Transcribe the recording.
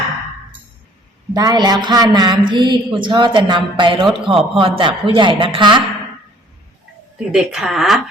ได้แล้วค่ะน้ำที่ครูช่อจะนำไปรดขอพรจากผู้ใหญ่นะคะ เด็กๆคะ